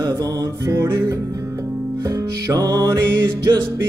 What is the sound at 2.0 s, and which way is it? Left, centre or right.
Music, right.